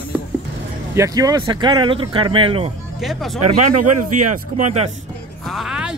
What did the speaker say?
Y aquí vamos a sacar al otro Carmelo. ¿Qué pasó? Hermano, buenos días. ¿Cómo andas? Ay,